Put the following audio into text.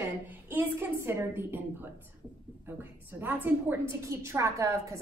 Is considered the input. Okay, so that's important to keep track of because